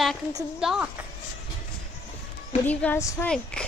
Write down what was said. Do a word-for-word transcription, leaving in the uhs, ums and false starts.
Back into the dock. What do you guys think?